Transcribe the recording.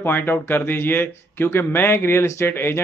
Point out कर दीजिए, क्योंकि मैं एक real estate agent.